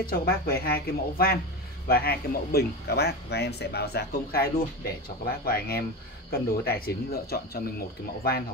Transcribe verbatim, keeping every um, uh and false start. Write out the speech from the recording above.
Cho các bác về hai cái mẫu van và hai cái mẫu bình các bác, và em sẽ báo giá công khai luôn để cho các bác và anh em cân đối tài chính lựa chọn cho mình một cái mẫu van.